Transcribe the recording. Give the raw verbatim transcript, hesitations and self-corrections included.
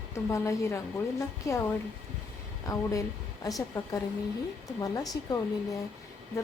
तुम्हाला ही रांगोळी नक्की आवड आवडेल. अशा प्रकारे मी ही तुम्हाला शिकवलेली आहे. जर.